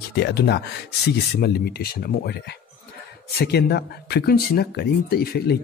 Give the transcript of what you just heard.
ꯂꯩꯈꯤꯗꯦ꯫ ꯑꯗꯨꯅ ꯁꯤꯒꯤꯁꯤꯃ ꯂꯤꯃꯤꯇꯦꯁꯟ ꯑꯃ ꯑꯣꯏꯔꯛꯑꯦ꯫ ꯁꯦꯀꯦꯟꯗ, ꯐ꯭ꯔꯤꯀ꯭ꯋꯦꯟꯁꯤꯅ ꯀꯔꯤꯝꯇ ꯏꯐꯦꯛ ꯂꯩ꯫